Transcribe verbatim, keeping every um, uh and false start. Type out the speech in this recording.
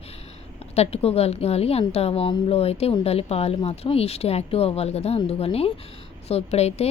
తట్టుకోగలగాలి, అంత వామ్లో అయితే ఉండాలి పాలు మాత్రం. ఈస్ట్ యాక్టివ్ అవ్వాలి కదా, అందుకనే. సో ఇప్పుడైతే.